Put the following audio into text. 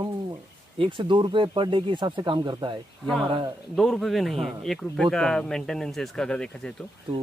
हम 1 से 2 रुपये पर डे के हिसाब से काम करता है ये हमारा। 2 रुपये भी नहीं है, 1 रुपये का मेंटेनेंस है इसका अगर देखा जाए तो।